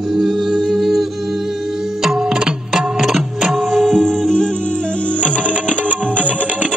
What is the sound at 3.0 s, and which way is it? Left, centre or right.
Music, centre.